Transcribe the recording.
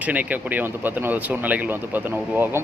ஒன்றிணைக்கக்கூடிய வந்து பார்த்தீங்கன்னா ஒரு சூழ்நிலைகள் வந்து பார்த்தீங்கன்னா உருவாகும்.